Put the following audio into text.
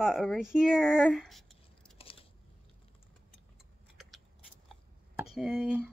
Over here. Okay.